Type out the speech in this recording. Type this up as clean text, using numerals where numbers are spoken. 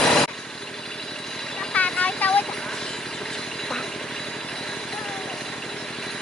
ប៉ាឲ្យទៅ។